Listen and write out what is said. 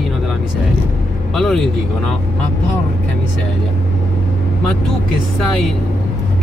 Della miseria. Ma allora io dico, no, ma porca miseria, ma tu che stai.